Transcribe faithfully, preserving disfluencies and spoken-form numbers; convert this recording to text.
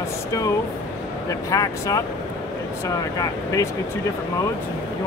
A stove that packs up. It's uh, got basically two different modes. You